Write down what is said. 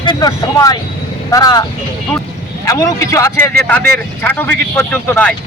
বিভিন্ন সময় তারা এমনও কিছু আছে যে তাদের সার্টিফিকেট পর্যন্ত নাই।